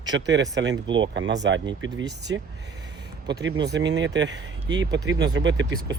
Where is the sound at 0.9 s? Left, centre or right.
Centre.